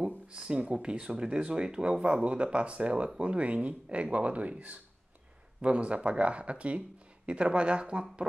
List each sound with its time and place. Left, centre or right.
0.3 s speech: centre